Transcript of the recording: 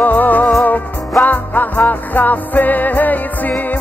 והחפצים.